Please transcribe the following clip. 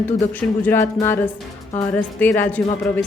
દક્ષિણ ગુજરાતના રસ્તે રાજ્યમાં પ્રવેશ.